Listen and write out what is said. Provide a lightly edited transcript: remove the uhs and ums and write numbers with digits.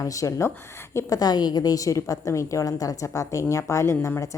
ആവശ്യമുള്ളൂ. ഇപ്പോൾ ദാ ഏകദേശം ഒരു 10 മിനിറ്റോളം തിളച്ചപ്പോൾ ആ തേങ്ങാപ്പാലും നമ്മുടെ